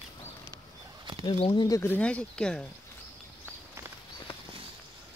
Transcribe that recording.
왜 먹는데 그러냐, 이 새끼야.